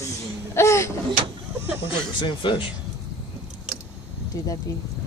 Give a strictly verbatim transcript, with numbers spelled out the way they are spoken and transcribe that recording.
Looks like the same fish. Dude, that'd be.